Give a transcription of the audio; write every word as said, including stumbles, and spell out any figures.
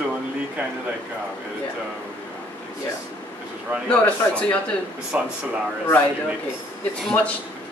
The only kind of like um, editor. Yeah. Um, it's Yeah. just, it's just running. on No, that's right. So you have to. The Sun Solaris. Unix. Right, okay. It's much.